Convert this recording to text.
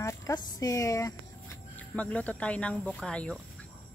At kasi magluto tayo ng bukayo.